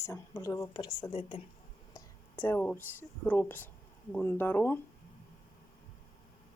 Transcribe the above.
Можливо, пересадити. Це ось рупс Гундаро.